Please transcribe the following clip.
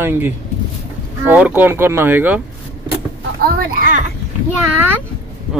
आएंगी। और कौन कौन नहाएगा? और यान।